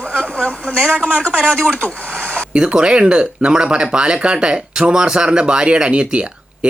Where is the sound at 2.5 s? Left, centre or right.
Centre.